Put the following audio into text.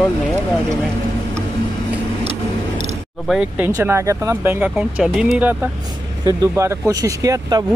नहीं है गाड़ी में। तो भाई एक टेंशन आ गया था ना, बैंक अकाउंट चल ही नहीं रहा था, फिर दोबारा कोशिश किया तब।